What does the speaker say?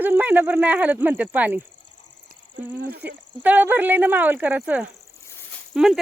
अजून महिनाभर नाही हालत म्हणतात पाणी. तळ भरलंय ना मावलकराचं म्हणते.